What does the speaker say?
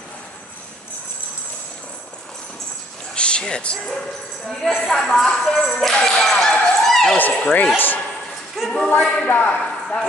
Shit. You just got lost there. Reward your dog. That was great. Reward your dog. That